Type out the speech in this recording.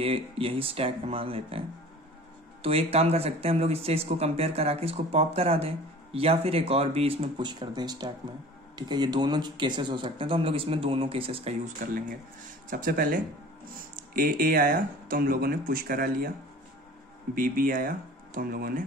ये यही स्टैक मान लेते हैं। तो एक काम कर सकते हैं हम लोग, इससे इसको कंपेयर करा के इसको पॉप करा दें, या फिर एक और भी इसमें पुश कर दें स्टैक में, ठीक है। ये दोनों केसेस हो सकते हैं, तो हम लोग इसमें दोनों केसेस का यूज़ कर लेंगे। सबसे पहले ए ए आया तो हम लोगों ने पुश करा लिया, बी बी आया तो हम लोगों ने।